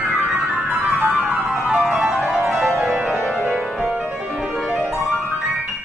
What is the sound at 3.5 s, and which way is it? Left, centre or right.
Music, right.